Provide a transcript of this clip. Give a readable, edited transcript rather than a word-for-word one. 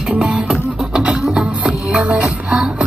I'm fearless.